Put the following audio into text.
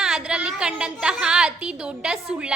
ಅದರಲ್ಲಿ ಕಂಡಂತಹ ಅತಿ ದೊಡ್ಡ ಸುಳ್ಳ.